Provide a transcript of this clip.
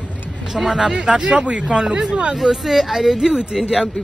Chioma, na trouble you can't look. This one go say I dey deal with Indian people.